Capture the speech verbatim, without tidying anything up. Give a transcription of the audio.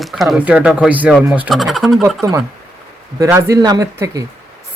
খারাপ। দুইটা আটক হয়েছে অলমোস্ট। এখন বর্তমান ব্রাজিল নামের থেকে।